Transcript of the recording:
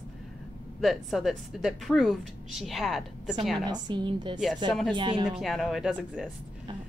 That proved she had the piano. Someone has seen this. Yes, someone has seen the piano. It does exist. Oh.